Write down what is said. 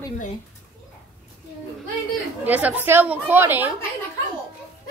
Yes, I'm still recording.